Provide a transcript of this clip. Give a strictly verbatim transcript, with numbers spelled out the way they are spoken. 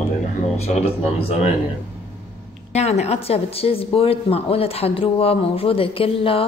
نحن شغلتنا من زمان يعني. يعني أطيب cheese board معقولة تحضروها، موجودة كلها.